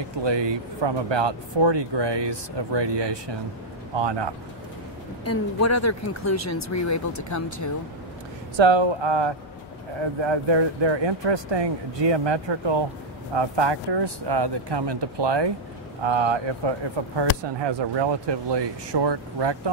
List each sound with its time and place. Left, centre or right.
0.2 s speech: right
5.2 s speech: left
8.5 s speech: right